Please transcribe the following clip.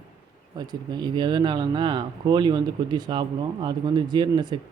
வச்சுருப்பேன். இது எதனாலன்னா கோழி வந்து கொத்தி சாப்பிடும். அதுக்கு வந்து ஜீரண சக்தி.